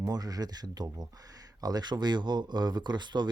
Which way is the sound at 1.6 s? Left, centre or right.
Right.